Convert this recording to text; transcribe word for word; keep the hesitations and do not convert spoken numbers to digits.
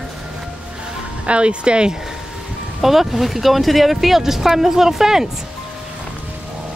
Ellie, stay. Oh look, we could go into the other field. Just climb this little fence.